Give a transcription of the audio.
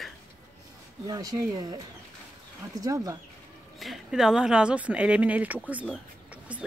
Ya şey Hatice abla. Bir de Allah razı olsun, Elem'in eli çok hızlı. Çok hızlı.